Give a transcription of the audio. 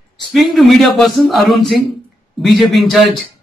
Speaking to media person Arun Singh, BJP in charge.